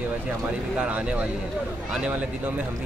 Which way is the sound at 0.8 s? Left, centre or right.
Centre.